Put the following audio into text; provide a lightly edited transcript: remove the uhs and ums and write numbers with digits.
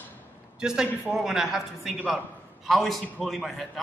Just like before, when I have to think about how is he pulling my head down.